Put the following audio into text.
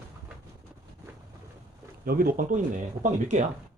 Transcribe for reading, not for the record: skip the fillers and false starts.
여기도 옷방 또 있네. 옷방이 몇 개야?